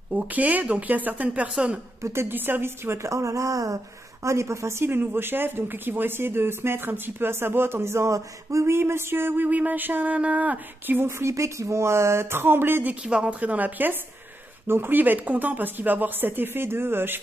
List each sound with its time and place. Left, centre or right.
0.1 s speech: centre
2.0 s a woman's voice: right
11.0 s a woman's voice: right
13.0 s speech: centre; by 17.2 s right